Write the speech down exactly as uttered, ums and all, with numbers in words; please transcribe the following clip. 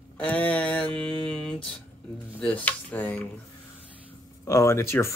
And this thing. Oh, and it's your